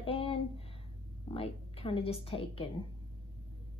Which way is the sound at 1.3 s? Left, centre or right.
Centre.